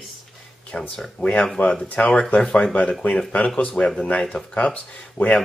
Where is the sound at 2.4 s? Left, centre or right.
Centre.